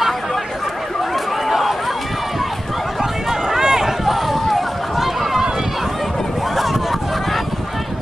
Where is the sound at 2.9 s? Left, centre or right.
Centre.